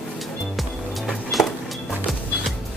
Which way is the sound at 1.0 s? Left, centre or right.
Centre.